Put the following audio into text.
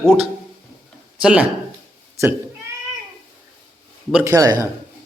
उठ, चल ना, चल. बरं, खेळाय. हां.